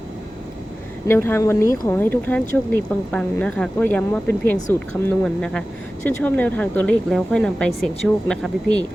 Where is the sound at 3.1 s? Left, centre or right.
Centre.